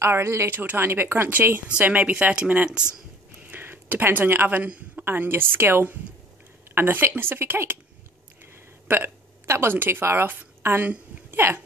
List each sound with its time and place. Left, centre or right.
0.0 s a woman's voice: right
0.5 s speech: right
3.4 s a sound: right
5.0 s a woman's voice: right
8.8 s a woman's voice: right